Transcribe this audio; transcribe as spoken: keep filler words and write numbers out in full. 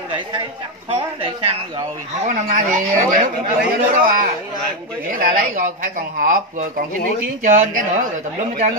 Để thấy chắc khó để săn rồi. Không có năm nay thì nhà nước cũng chưa nữa đâu à. Nghĩa là lấy rồi phải còn họp rồi còn xin ý kiến trên cái nữa rồi tùm lum hết trơn.